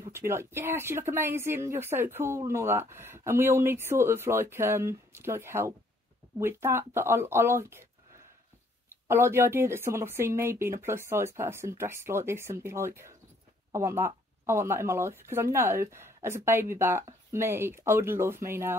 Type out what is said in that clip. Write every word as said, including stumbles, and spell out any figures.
To be like, yes, you look amazing, you're so cool and all that. And we all need sort of like um like help with that. But I, I like I like the idea that someone will see me being a plus size person dressed like this and be like, I want that. I want that in my life. Because I know as a baby bat, me, I would love me now.